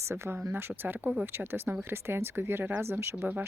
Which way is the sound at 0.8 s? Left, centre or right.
Right.